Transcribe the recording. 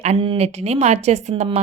అన్నిటినీ మార్చేస్తుందమ్మా.